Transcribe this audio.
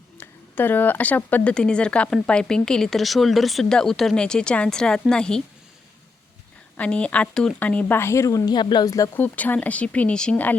तर अशा पद्धतीने जर का आपण पायपिंग केली तर शोल्डरसुद्धा उतरण्याचे चान्स राहत नाही आणि आतून आणि बाहेरून ह्या ब्लाऊजला खूप छान अशी फिनिशिंग आली.